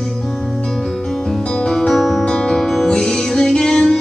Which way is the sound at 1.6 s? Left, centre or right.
Centre.